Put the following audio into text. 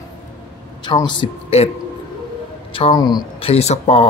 ช่อง 11 ช่องทีสปอ